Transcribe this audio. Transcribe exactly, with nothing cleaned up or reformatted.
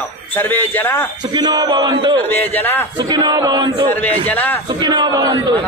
Survey జన సుఖినో భవంతు. సర్వే జన సుఖినో భవంతు. సర్వే జన సుఖినో భవంతు.